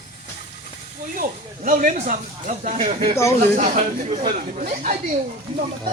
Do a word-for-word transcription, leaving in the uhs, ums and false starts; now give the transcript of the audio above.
ကိုကြီးလောက်လေးမစားဘူးလောက်စား တောင်းလေ မင်းအိုက်တင်ကိုဒီမှာ။